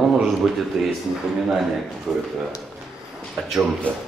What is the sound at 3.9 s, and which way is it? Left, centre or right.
Speech, centre.